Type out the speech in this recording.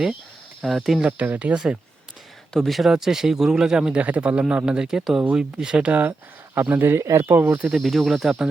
3 লাখ টাকা, ঠিক আছে। তো বিষয়টা হচ্ছে সেই গরুগুলোকে আমি দেখাতে পারলাম না আপনাদেরকে। তো ওই বিষয়টা আপনাদের এর পরবর্তীতে ভিডিওগুলোতে আপনাদের।